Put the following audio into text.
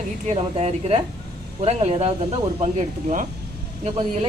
வீட்லேயே நம்ம தயாரிக்கிற உரங்கள் ஏதாவது இருந்தால் ஒரு பங்கு எடுத்துக்கலாம். இங்கே கொஞ்சம் இலை.